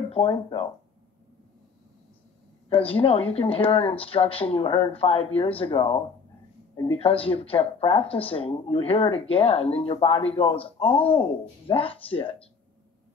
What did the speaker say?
Point, though. Because, you know, you can hear an instruction you heard 5 years ago, and because you've kept practicing, you hear it again, and your body goes, oh, that's it.